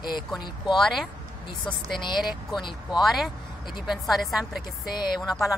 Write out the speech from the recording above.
con il cuore, di sostenere con il cuore e di pensare sempre che se una palla